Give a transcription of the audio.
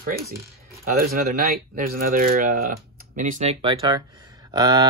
Crazy. There's another Knight. There's another Mini Snake, Bytar.